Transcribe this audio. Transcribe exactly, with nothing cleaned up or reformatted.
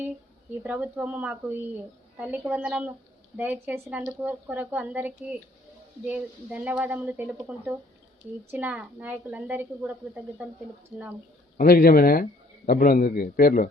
ఈ ప్రభుత్వము మాకు ఈ తల్లికి వందనం దయచేసినందుకు కొరకు అందరికీ దే ధన్యవాదములు తెలుపుకుంటూ ఇచ్చిన నాయకులందరికీ కూడా కృతజ్ఞతలు తెలుపుతున్నాము. అందరికీ జమైనా డబ్బులు? అందరికీ పేర్లు.